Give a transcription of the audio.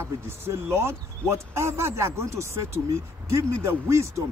Say, Lord, whatever they are going to say to me, give me the wisdom.